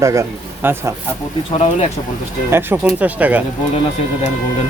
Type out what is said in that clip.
টাকা। আচ্ছা। আর প্রতি ছড়া হলো 150 টাকা। 150 টাকা। গোল্ডেন আছে, এই যে দেন গোল্ডেন।